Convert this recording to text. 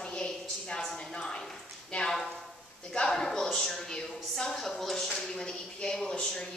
28, 2009. Now, the governor will assure you, SunCoke will assure you, and the EPA will assure you